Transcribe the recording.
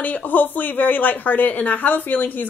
Hopefully very lighthearted, and I have a feeling he's